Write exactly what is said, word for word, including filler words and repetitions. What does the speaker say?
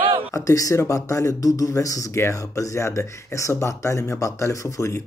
A terceira batalha, Dudu versus Guerra, rapaziada. Essa batalha é minha batalha favorita.